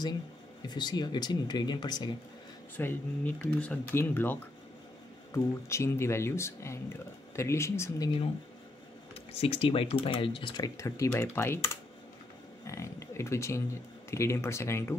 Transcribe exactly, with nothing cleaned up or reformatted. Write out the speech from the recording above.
In, if you see here, it's in radian per second. So I'll need to use a gain block to change the values, and uh, the relation is something, you know, sixty by two pi. I'll just write thirty by pi, and it will change the radian per second into.